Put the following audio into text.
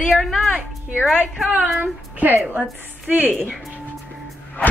Ready or not, here I come. Okay, let's see.